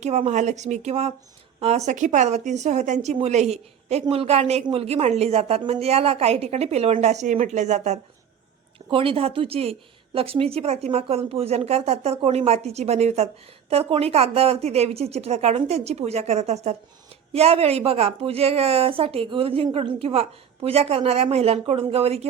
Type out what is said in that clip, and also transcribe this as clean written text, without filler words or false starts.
किंवा महालक्ष्मी किंवा सखी पार्वतींसह त्यांची मुलेही एक मुलगा आणि एक मुलगी मानली जातात. म्हणजे याला काही ठिकाणी पिलवंड असेही म्हटले जातात. कोणी धातूची लक्ष्मीची प्रतिमा करून पूजन करतात, तर कोणी मातीची बनवितात, तर कोणी कागदावरती देवीचे चित्र काढून त्यांची पूजा करत असतात. यावेळी बघा, पूजेसाठी गुरुजींकडून किंवा पूजा करणाऱ्या महिलांकडून गौरी.